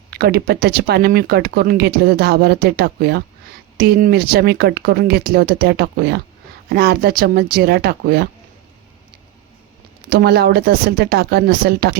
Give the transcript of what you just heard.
कढीपत्त्याची पानं मी कट करून घेतले होते 10-12, ते टाकूया. 3 मिरच्या मी कट करून घेतल्या होत्या, त्या टाकूया आणि अर्धा चम्मच जिरा टाकूया. तुम्हाला आवडत असेल तर टाका, नसेल टाकलं.